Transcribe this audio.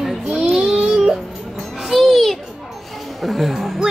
Один. Три.